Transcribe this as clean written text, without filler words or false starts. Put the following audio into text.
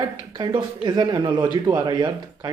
That kind of is an analogy to RIR.